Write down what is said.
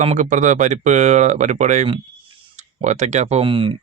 നമുക്കിപ്പുറത്തെ പരിപ്പുവടയും ഏത്തയ്ക്കാപ്പവും.